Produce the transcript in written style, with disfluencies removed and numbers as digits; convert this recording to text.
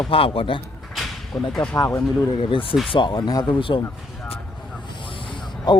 ภาพก่อนนะ คนไหนเจ้าภาพยังไม่รู้เลยเดี๋ยวไปสืบเสาะก่อนนะครับท่านผู้ชม เอา